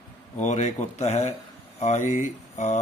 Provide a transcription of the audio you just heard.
और एक होता है IRI।